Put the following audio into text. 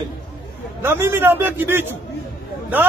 Na mimi naambia Kibicho na